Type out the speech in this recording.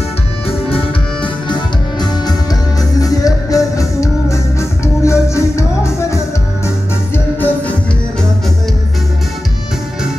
El 17 de octubre murió Chino Petatán, siendo su tierra Tabesca.